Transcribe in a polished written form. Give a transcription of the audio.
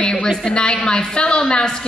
Was the night my fellow Mouse.